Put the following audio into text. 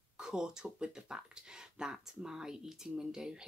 caught up with the fact that my eating window